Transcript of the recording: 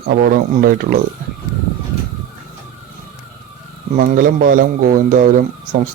അപകടം ഉണ്ടായിട്ടുള്ളത്. മംഗലം പാലം ഗോവിന്ദാപുരം.